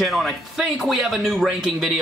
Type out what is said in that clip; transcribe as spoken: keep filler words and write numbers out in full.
Channel, and I think we have a new ranking video.